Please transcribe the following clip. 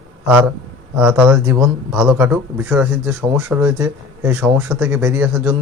আর তাদের জীবন ভালো কাটুক। বৃষরাশির যে সমস্যা রয়েছে, এই সমস্যা থেকে বেরিয়ে আসার জন্য।